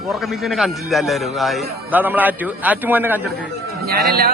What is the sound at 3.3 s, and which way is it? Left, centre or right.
Speech, right.